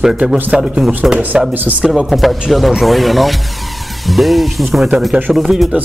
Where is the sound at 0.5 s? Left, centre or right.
Centre.